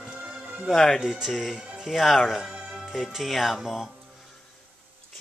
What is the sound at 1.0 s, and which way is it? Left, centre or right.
Speech, centre.